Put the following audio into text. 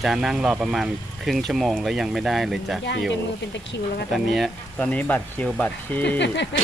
จะนั่งรอประมาณครึ่งชั่วโมงแล้วยังไม่ได้เลยจาก ย่าง คิว จนมือเป็นตะคริวแล้วค่ะ ตอนนี้บัตรคิวบัตรที่